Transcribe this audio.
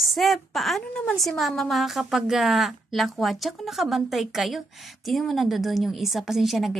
Sep, paano naman si Mama makakapag-lakwatsa kung nakabantay kayo? Tingnan mo na doon yung isa. Pasensya na.